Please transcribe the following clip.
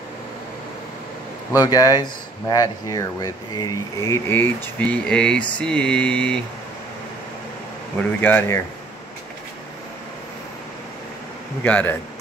Hello guys, Matt here with 88 HVAC. What do we got here? We got a